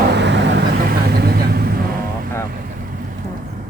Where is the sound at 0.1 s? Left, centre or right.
Right.